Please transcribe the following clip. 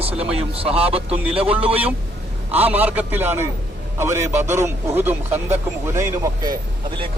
വസല്ലമയും സഹാബത്തും നിലകൊള്ളുകയും ആ മാർഗത്തിലാണ് അവരെ ബദറും ഉഹുദും ഖന്ദഖും ഹുനൈനും ഒക്കെ അതിലേക്ക്.